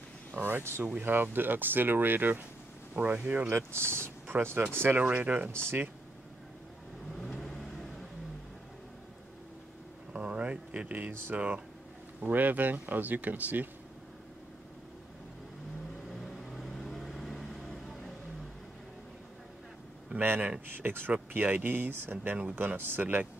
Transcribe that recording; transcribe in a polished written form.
All right, so we have the accelerator right here. Let's press the accelerator and see. All right, it is revving, as you can see. Manage extra PIDs, and then we're gonna select